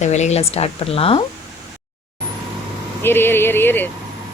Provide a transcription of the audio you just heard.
வேலைகளை ஸ்டார்ட் பண்ணலாம். ஏறு ஏறு ஏறு ஏறு.